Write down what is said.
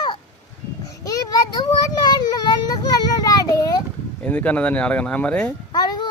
ఇది పెద్ద ఫోన్ ఎందుకన్నా డాడీ? ఎందుకన్నా దాన్ని అడగనా మరి? అడుగు.